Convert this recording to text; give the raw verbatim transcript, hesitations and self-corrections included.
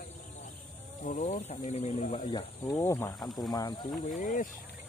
Lur, sak mene-mene iwak ya. Oh, mantul-mantul wis.